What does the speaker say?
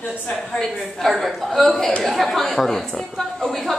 No, sorry, Hardware Fabric. Hardware Plaza. Okay, we kept calling it Landscape Hardware Fabric. Plaza. Oh, we called.